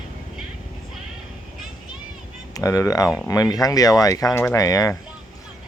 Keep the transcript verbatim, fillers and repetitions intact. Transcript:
เอาเดี๋ยวดูเอามันมีข้างเดียวอ่ะอีกข้างไปไหนอ่ะ